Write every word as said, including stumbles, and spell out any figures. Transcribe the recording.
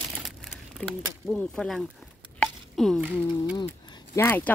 ดงผักบุ้งฝรั่ง อือหือยายเจ้า